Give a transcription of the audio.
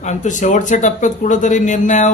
आणि तो शेवटच्या टप्प्यात कुठंतरी निर्णय.